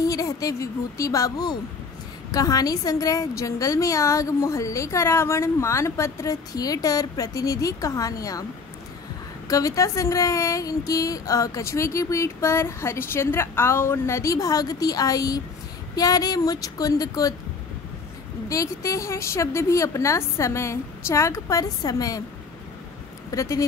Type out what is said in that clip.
नहीं रहते विभूति बाबू। कहानी संग्रह जंगल में आग, मोहल्ले का रावण, मानपत्र, थिएटर, प्रतिनिधि कहानियाँ। कविता संग्रह है इनकी कछुए की पीठ पर, हरिश्चंद्र आओ, नदी भागती आई, प्यारे मुचकुंद को देखते हैं शब्द भी अपना समय, चाक पर समय। प्रतिनिधि।